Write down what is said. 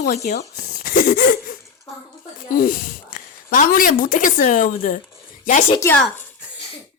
할게요. 마무리 못하겠어요, 여러분들. 야, 이 새끼야.